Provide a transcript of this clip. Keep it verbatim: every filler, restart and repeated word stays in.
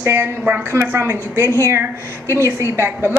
Understand where I'm coming from and you've been here, give me your feedback below.